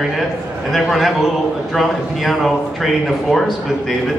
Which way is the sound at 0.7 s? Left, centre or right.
Centre.